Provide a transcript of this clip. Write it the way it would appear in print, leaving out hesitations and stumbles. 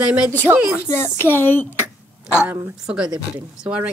They made the Chocolate kids cake. Forgo their pudding. So I rang.